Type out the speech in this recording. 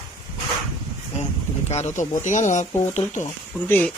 Ayan, delikado to. Buti nga naputol to. Kundi,